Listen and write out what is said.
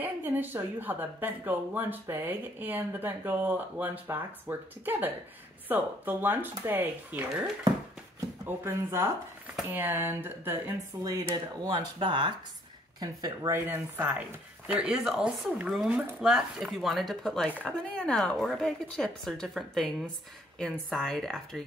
I'm going to show you how the Bentgo lunch bag and the Bentgo lunch box work together. So the lunch bag here opens up and the insulated lunch box can fit right inside. There is also room left if you wanted to put like a banana or a bag of chips or different things inside after.